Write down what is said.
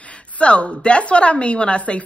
So that's what I mean when I say